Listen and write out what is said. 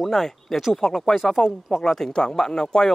này để chụp hoặc là quay xóa phông, hoặc là thỉnh thoảng bạn quay.